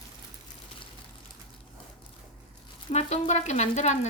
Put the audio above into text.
막 동그랗게 만들었는데.